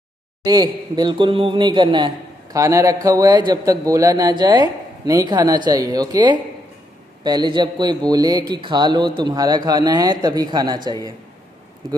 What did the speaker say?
बिल्कुल मूव नहीं करना है, खाना रखा हुआ है, जब तक बोला ना जाए नहीं खाना चाहिए, ओके? पहले जब कोई बोले कि खा लो तुम्हारा खाना है तभी खाना चाहिए।